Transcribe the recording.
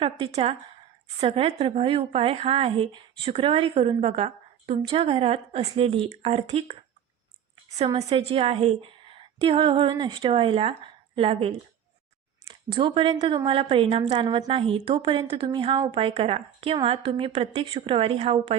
प्राप्तीचा सगळ्यात प्रभावी उपाय हा आहे. शुक्रवारी करून बघा, तुमच्या घरात असलेली आर्थिक समस्या जी आहे ती हळूहळू नष्ट व्हायला लागेल. जोपर्यंत तुम्हाला परिणाम जाणवत नाही तोपर्यंत तुम्ही हा उपाय करा किंवा तुम्ही प्रत्येक शुक्रवारी हा उपाय.